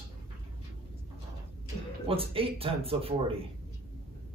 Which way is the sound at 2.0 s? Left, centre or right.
Centre.